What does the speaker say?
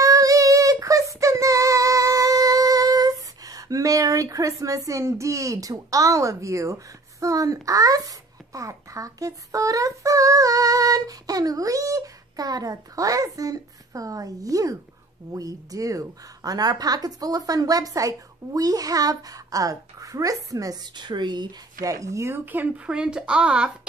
Merry Christmas! Merry Christmas indeed to all of you from us at Pockets Full of Fun. And we got a present for you. We do. On our Pockets Full of Fun website, we have a Christmas tree that you can print off.